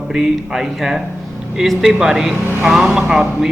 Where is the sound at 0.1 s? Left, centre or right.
Centre.